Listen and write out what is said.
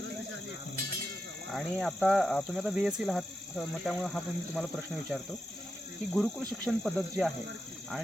आणि आता तुम्ही आता BSc आहात, मग त्यामुळे हा पण मी तुम्हाला प्रश्न विचारतो की गुरुकुल शिक्षण पद्धत जी आहे आणि